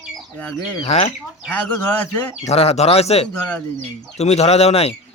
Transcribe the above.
আগে। হ্যাঁ। হ্যাঁ গো, ধরা আছে। ধরা হয়েছে? ধরা দিই নাই। তুমি ধরা দাও নাই?